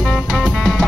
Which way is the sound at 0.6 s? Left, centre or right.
Centre.